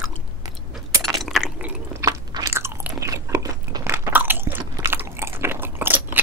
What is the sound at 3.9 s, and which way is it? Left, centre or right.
Biting, right.